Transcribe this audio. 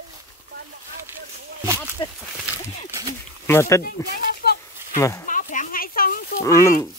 មកទឹក មក 5ថ្ងៃសងសួរ។